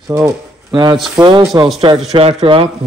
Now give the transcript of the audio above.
So now it's full, so I'll start the tractor up.